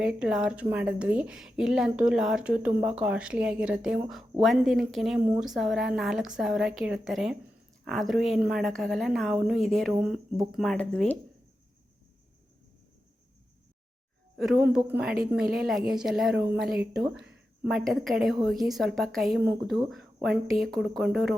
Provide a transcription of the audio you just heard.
Lodge ಮಾಡಿದ್ವಿ. ಇಲ್ಲಂತೂ lodge ತುಂಬ costly ಆಗಿರುತ್ತೆ. ಒಂದು ದಿನಕ್ಕೇ 3000, 4000 ಕೇಳ್ತಾರೆ. ಆದರೂ ಏನು ಮಾಡೋಕ್ಕಾಗಲ್ಲ, ನಾವು ಇದೇ ರೂಮ್ ಬುಕ್ ಮಾಡಿದ್ವಿ. ರೂಮ್ ಬುಕ್ ಮಾಡಿದ ಮೇಲೆ ಲಗೇಜ್ ಎಲ್ಲ ರೂಮಲ್ಲಿಟ್ಟು ಮಠದ ಕಡೆ ಹೋಗಿ ಸ್ವಲ್ಪ ಕೈ ಮುಗಿದು ಒಂದು ಟೀ ಕುಡ್ಕೊಂಡು.